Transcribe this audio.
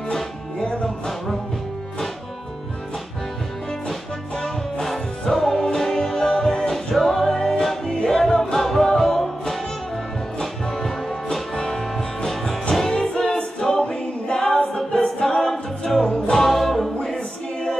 At the end of my rope. There's only love and joy at the end of my rope. Jesus told me now's the best time to turn water to whiskey.